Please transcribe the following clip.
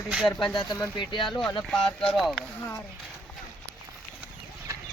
સરપંચ, આ તમે પેટી આલો અને પાર કરો હવે. હારું.